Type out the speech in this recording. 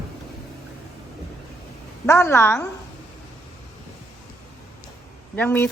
ด้านหลัง ยังมี